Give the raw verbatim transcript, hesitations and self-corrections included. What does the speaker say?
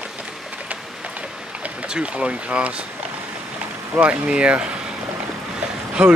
And two following cars right near Holy.